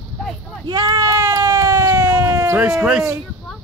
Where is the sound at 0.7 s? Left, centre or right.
Right.